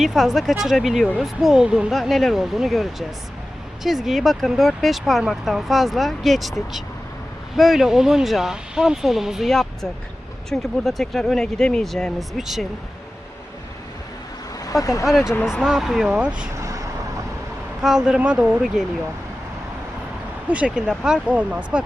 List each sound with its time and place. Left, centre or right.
0.0 s speech: centre
14.6 s speech: left
15.0 s speech: centre
16.0 s speech: centre
16.6 s vehicle: right
17.8 s speech: centre
20.5 s speech: centre